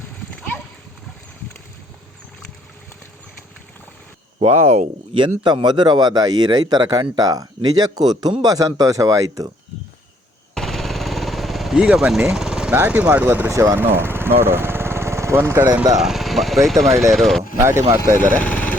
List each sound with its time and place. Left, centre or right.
5.1 s speech: right
10.5 s a sound: centre
12.3 s vehicle: centre
12.7 s speech: right
16.0 s speech: centre
17.6 s speech: right
18.2 s speech: left